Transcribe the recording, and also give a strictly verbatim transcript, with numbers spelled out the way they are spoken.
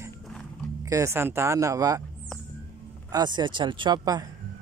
Que de Santa Ana va hacia Chalchuapa.